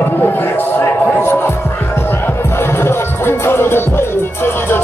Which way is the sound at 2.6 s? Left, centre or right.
Left.